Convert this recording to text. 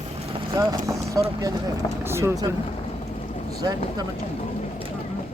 Це 45 гривень. 45. Це зерні та.